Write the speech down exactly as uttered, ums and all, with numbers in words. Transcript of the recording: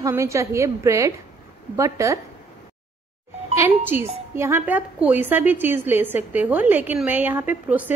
हमें चाहिए bread, butter and चीज। यहाँ पे आप कोई सा भी चीज ले सकते हो, लेकिन मैं यहाँ पे प्रोसेस।